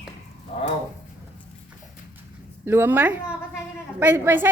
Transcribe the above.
เอา หลวมไหม ไปใช้